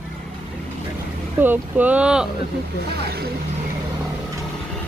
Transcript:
Bobok.